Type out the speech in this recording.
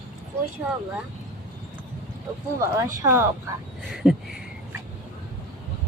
ฟูชอบเหรอ ฟูบอกว่าชอบค่ะ